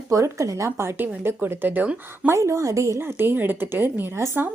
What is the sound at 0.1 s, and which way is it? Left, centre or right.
Speech, right.